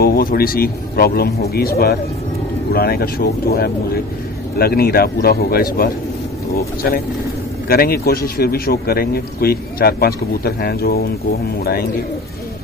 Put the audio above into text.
वो थोड़ी सी प्रॉब्लम होगी इस बार। उड़ाने का शौक जो है मुझे लग नहीं रहा पूरा होगा इस बार। तो चलें, करेंगे कोशिश, फिर भी शौक करेंगे। कोई 4-5 कबूतर हैं जो उनको हम उड़ाएंगे।